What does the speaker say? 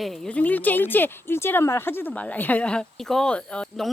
요즘 일제란 말 하지도 말아요. 이거.